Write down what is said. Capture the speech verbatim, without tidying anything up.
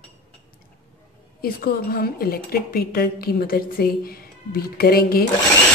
इसको अब हम इलेक्ट्रिक बीटर की मदद से बीट करेंगे।